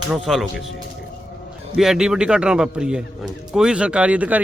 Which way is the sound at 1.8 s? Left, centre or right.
Centre.